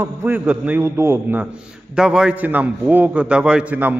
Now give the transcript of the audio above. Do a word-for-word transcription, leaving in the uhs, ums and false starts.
Выгодно и удобно. Давайте нам Бога, давайте нам